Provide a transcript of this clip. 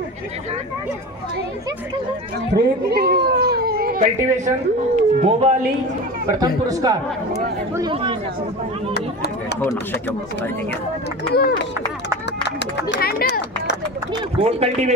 Fruit cultivation Boba Ali प्रथम पुरस्कार। Fruit.